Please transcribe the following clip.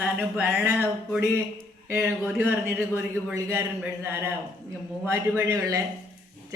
പനയുടെ പൊടി കൊതി പറഞ്ഞിട്ട് കൊതിക്ക് പുള്ളിക്കാരൻ ആരാ മൂവാറ്റുപുഴയുള്ള.